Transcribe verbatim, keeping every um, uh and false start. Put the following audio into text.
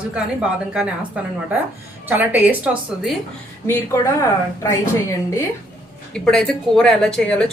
కానీ బాదం కానీ వేస్తాను అనమాట. చాలా టేస్ట్ వస్తుంది. మీరు కూడా ట్రై చేయండి. ఇప్పుడైతే కూర ఎలా చేయాలో.